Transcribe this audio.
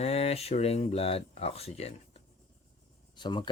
Measuring blood oxygen. So,